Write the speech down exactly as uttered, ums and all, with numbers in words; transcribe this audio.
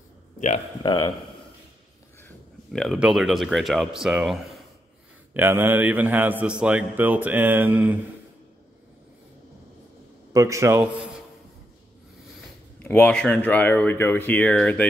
Yeah, uh, yeah, the builder does a great job. So yeah, and then it even has this like built-in bookshelf. Washer and dryer would go here. They